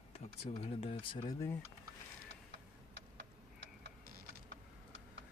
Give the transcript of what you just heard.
Так це виглядає всередині.